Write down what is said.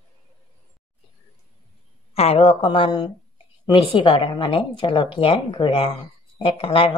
আৰু অকণমান মিৰ্চি পাউডাৰ, মানে জলকীয়াৰ গুড়া। এই কালাৰ।